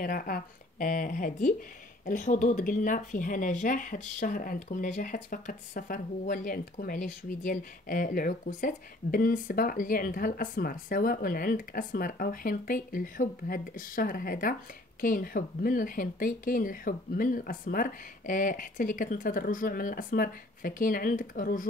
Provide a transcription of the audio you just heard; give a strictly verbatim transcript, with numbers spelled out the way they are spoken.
القراءة آه هذه. الحظوظ قلنا فيها نجاح هذا الشهر، عندكم نجاحات، فقط السفر هو اللي عندكم عليه شوية ديال آه العكوسات. بالنسبة اللي عندها الأسمر، سواء عندك اسمر أو حنطي، الحب هذا الشهر هذا كاين حب من الحنطي، كاين الحب من الأسمر، آه حتى اللي كتنتظر الرجوع من الأسمر فكاين عندك رجوع.